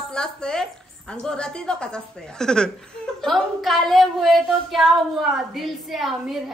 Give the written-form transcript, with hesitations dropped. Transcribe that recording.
आपलं असतंय आणि गोरा ती लोकांचं असतंय. हम काले हुए तो क्या हुआ, दिल से अमीर.